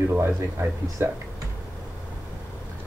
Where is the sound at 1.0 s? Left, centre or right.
Right.